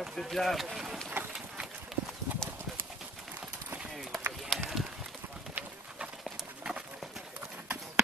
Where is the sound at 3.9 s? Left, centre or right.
Centre.